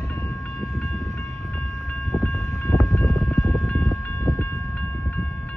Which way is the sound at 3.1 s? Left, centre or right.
Right.